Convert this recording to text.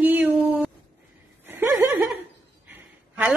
Hiu. Halo.